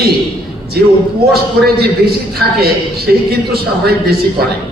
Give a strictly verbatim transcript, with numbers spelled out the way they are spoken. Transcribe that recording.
যে উপোস করে যে বেশি থাকে, সেই কিন্তু সার্ভাইভ বেশি করে।